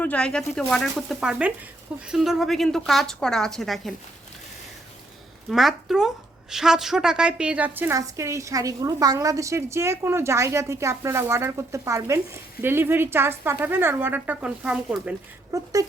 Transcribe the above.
জায়গা থেকে অর্ডার করতে পারবেন। খুব সুন্দরভাবে কিন্তু কাজ করা আছে দেখেন। মাত্র 700 টাকায় পেয়ে যাচ্ছেন আজকের এই শাড়িগুলো। বাংলাদেশের যে কোনো জায়গা থেকে আপনারা অর্ডার করতে পারবেন। ডেলিভারি চার্জ পাঠাবেন আর অর্ডারটা কনফার্ম করবেন। প্রত্যেক।